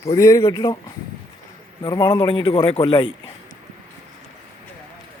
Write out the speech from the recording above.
പുതിയൊരു കെട്ടിടം നിർമ്മാണം തുടങ്ങിയിട്ട് കുറേ കൊല്ലമായി.